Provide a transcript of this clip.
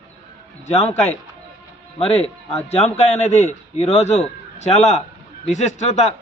జామకాయ. మరి ఆ జామకాయ అనేది ఈరోజు చాలా విశిష్టత.